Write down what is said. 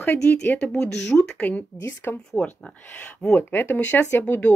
Ходить, и это будет жутко дискомфортно. Вот, поэтому сейчас я буду.